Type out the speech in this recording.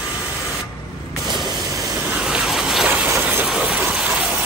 (no speech)